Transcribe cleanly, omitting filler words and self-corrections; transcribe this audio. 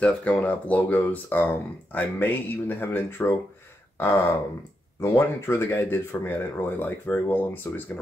Stuff going up, logos. I may even have an intro. The one intro the guy did for me I didn't really like very well, and so he's going to